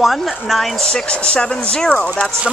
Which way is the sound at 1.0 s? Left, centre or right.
Left.